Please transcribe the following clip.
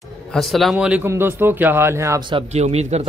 अस्सलामुअलैकुम दोस्तों, क्या हाल है आप सबकी? उम्मीद करता।